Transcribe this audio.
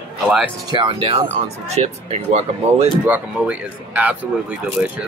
Elias is chowing down on some chips and guacamole. The guacamole is absolutely delicious.